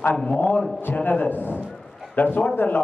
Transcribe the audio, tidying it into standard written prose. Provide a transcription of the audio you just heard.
And more generous. That's what the Lord.